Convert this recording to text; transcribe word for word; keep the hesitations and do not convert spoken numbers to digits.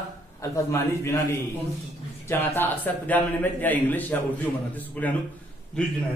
अल्फाज मानी बिना ली चाहता अक्सर पजामे में या इंग्लिश या उर्दू मना स्कूल यानु दुज बिना।